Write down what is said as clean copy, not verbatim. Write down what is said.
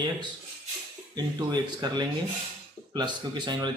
X into x कर लेंगे plus, क्योंकि साइन वाले।